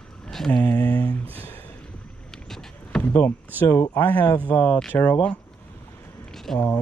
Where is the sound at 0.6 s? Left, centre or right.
Left.